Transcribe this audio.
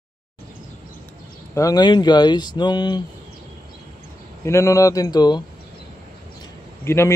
Ngayon guys, nung inano natin to, ginamit.